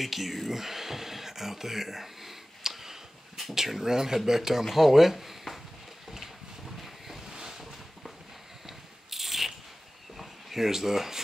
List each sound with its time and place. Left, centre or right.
0.0 s speech: centre
6.1 s boat: centre
7.3 s boat: right
8.6 s a sound: centre